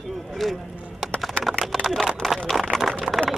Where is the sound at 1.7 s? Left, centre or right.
Centre.